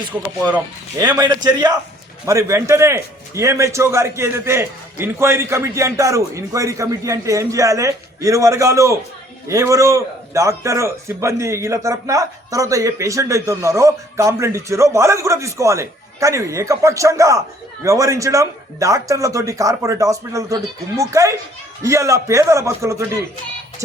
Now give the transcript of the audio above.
తీసుకోకపోవడం ఏమైనా చర్య? మరి వెంటనే డిఎంహెచ్ఓ గారికి ఏదైతే ఎంక్వైరీ కమిటీ అంటారు, ఎంక్వైరీ కమిటీ అంటే ఏం చేయాలి? ఇరు వర్గాలు ఎవరు డాక్టర్ సిబ్బంది వీళ్ళ తరపున, తర్వాత ఏ పేషెంట్ అయితే ఉన్నారో కంప్లైంట్ ఇచ్చారో వాళ్ళది కూడా తీసుకోవాలి. కానీ ఏకపక్షంగా వ్యవహరించడం, డాక్టర్లతోటి కార్పొరేట్ హాస్పిటల్లతోటి కుమ్ముక్కై ఇవాళ పేదల బతుకులతోటి.